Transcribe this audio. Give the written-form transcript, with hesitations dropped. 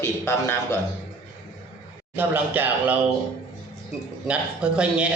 ปิดปั๊มน้ำก่อน ครับหลังจากเรา งัดค่อยๆแงะ